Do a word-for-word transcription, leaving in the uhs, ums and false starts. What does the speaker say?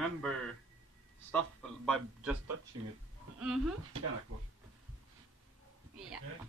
Remember stuff by just touching it. Mm-hmm. Kinda cool. Yeah.